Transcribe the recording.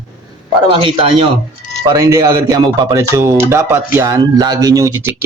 Para makita nyo. Para hindi agad kayo magpapalit. So, dapat yan, lagi nyo i-check.